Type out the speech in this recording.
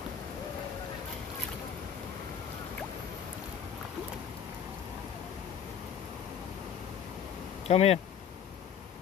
Come here.